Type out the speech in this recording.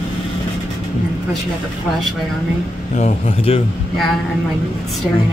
And plus you got the flashlight on me. Oh, I do. Yeah, I'm like staring.